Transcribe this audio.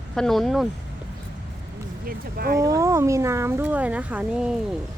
ถนนนู่น เย็นสบาย โอ้ มีน้ำด้วยนะคะนี่